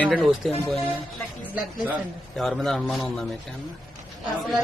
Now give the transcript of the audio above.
ఏంటంటే వస్తే ఏం పోయింది? ఎవరి మీద అనుమానం ఉందా మీకు ఏమన్నా?